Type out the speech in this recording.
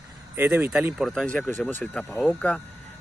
Es de vital importancia que usemos el tapaboca.